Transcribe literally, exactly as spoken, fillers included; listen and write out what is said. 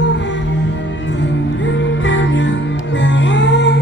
듣는다면 나의.